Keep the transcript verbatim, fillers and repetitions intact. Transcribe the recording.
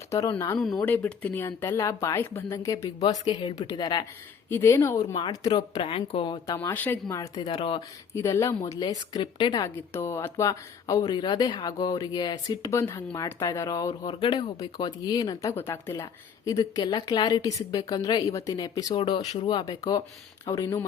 ಬರ್ತಾರೋ ನಾನು ನೋಡೇ ಬಿಡ್ತೀನಿ ಅಂತೆಲ್ಲ ಬಾಯಿಗೆ ಬಂದಂಗೆ ಬಿಗ್ ಬಾಸ್ಗೆ ಹೇಳ್ಬಿಟ್ಟಿದ್ದಾರೆ. ಇದೇನೋ ಅವ್ರು ಮಾಡ್ತಿರೋ ಪ್ರ್ಯಾಂಕೋ, ತಮಾಷೆಗೆ ಮಾಡ್ತಿದಾರೋ, ಇದೆಲ್ಲ ಮೊದಲೇ ಸ್ಕ್ರಿಪ್ಟೆಡ್ ಆಗಿತ್ತೋ, ಅಥವಾ ಅವ್ರು ಇರೋದೇ ಹಾಗೋ, ಅವರಿಗೆ ಸಿಟ್ಟು ಬಂದು ಹಂಗೆ ಮಾಡ್ತಾ ಇದ್ದಾರೋ, ಅವ್ರು ಹೊರಗಡೆ ಹೋಗ್ಬೇಕು, ಅದು ಏನಂತ ಗೊತ್ತಾಗ್ತಿಲ್ಲ. ಇದಕ್ಕೆಲ್ಲ ಕ್ಲಾರಿಟಿ ಸಿಗ್ಬೇಕಂದ್ರೆ ಇವತ್ತಿನ ಎಪಿಸೋಡು ಶುರು ಆಗಬೇಕು. ಅವ್ರು ಇನ್ನೂ.